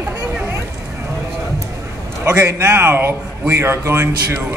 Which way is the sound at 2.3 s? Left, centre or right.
Right.